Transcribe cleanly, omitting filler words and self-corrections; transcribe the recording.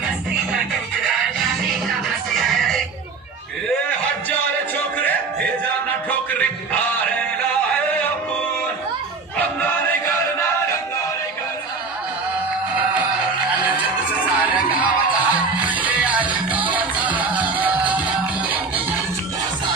ए हट जा रे छोकरे, भेजा ना ठोकरे, आरे लाए अपन। दंगा नहीं करना, दंगा नहीं करना.